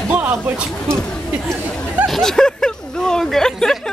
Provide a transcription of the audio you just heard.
Бабочку. Долго.